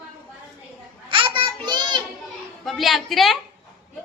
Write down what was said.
બબલી આવતી રે.